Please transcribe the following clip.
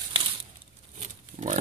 Where